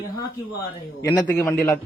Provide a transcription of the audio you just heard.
यहाँ क्यों आ रहे हो? என்னத்துக்கு வண்டி லாக்?